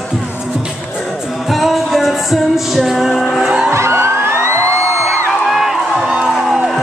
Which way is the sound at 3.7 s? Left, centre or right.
Right.